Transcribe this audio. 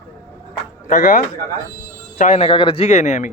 কাকা চাই না, কাকারা জিগাই নেই আমি।